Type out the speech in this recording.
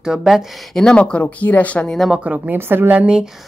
Többet. Én nem akarok híres lenni, nem akarok népszerű lenni.